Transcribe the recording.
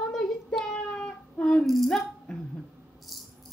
맛있다. 엄마.